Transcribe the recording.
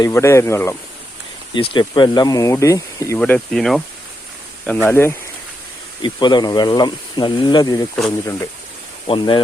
ഇവിടെയായിരുന്നു വെള്ളം. ഈ സ്റ്റെപ്പ് എല്ലാം മൂടി ഇവിടെ എത്തിനോ. എന്നാൽ ഇപ്പോൾ തവണ വെള്ളം നല്ല രീതിയിൽ കുറഞ്ഞിട്ടുണ്ട്. 1.